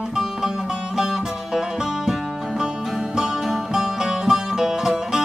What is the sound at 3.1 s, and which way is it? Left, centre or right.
Music, centre.